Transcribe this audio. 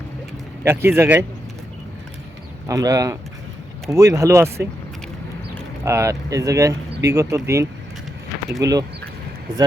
একই জায়গায় আমরা খুবই ভালো আছি। আর এই জায়গায় বিগত দিনগুলো।